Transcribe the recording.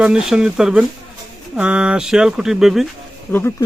নিঃসন্দেহে নিতে পারবেন শিয়ালকুটি বেবি রফিক।